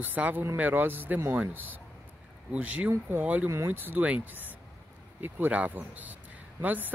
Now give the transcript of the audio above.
Expulsavam numerosos demônios, ungiam com óleo muitos doentes e curavam-nos. Nós